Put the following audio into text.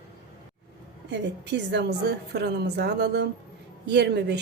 Evet, pizzamızı fırınımıza alalım. 25.